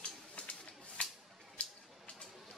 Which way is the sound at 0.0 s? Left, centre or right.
Left.